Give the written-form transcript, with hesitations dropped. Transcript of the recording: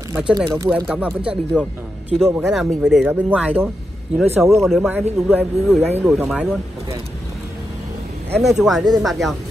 Mà chân này nó vừa em cắm vào vẫn chạy bình thường. Chỉ tội một cái là mình phải để nó bên ngoài thôi, nhìn nó xấu thôi. Còn nếu mà em thích đúng rồi em cứ gửi anh em đổi thoải mái luôn. Ok. Em nghe chủ quản đưa tiền mặt nhỉ?